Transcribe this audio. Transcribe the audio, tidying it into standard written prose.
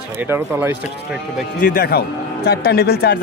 এটারও তলার স্ট্রাকচারটা একটু দেখি। জি দেখাও, চারটা নিপল চার।